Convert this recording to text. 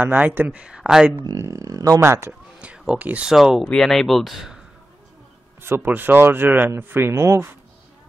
An item, no matter. Okay, so we enabled Super Soldier and free move.